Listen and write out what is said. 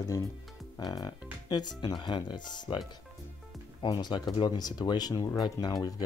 It's in a hand, it's like almost like a vlogging situation. Right now we've got